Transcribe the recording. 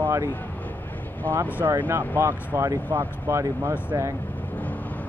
Body. Oh, I'm sorry, not box body, Fox body Mustang.